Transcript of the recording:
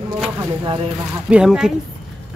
मोमो खाने जा रहे हैं बाहर। अभी हम।